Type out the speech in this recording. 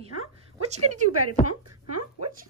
Huh? What you gonna do about it, punk? Huh? What you